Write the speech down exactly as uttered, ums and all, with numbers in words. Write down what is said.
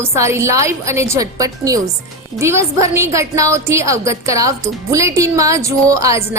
Navsari live અને ઝટપટ news. દિવસભરની ઘટનાઓથી અવગત કરાવતું બુલેટિનમાં જુઓ આજના.